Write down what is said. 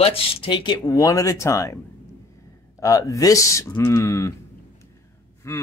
Let's take it one at a time.